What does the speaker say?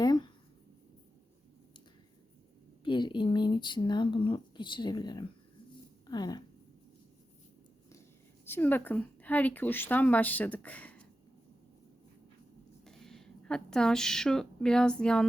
Bir ilmeğin içinden bunu geçirebilirim. Aynen. Şimdi bakın her iki uçtan başladık. Hatta şu biraz yan.